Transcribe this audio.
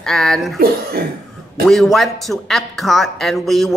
And we went to Epcot and we